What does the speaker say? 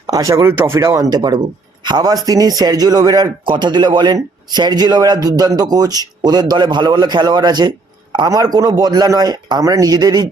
আশা করি ট্রফিটাও আনতে পারবো। হাবাস তিনি সার্জিও লোবেরার কথা তুলে বলেন, সার্জিও লোবেরা দুর্দান্ত কোচ, ওদের দলে ভালো ভালো খেলোয়াড় আছে, আমার কোনো বদলা নয়, আমরা নিজেদেরই।